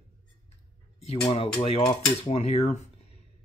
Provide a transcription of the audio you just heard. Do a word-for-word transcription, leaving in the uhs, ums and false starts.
You wanna lay off this one here.